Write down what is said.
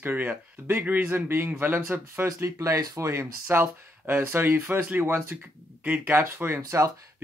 Career. The big reason being Willemse firstly plays for himself, so he firstly wants to get gaps for himself.